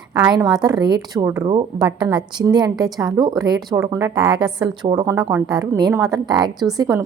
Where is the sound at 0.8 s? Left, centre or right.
Centre.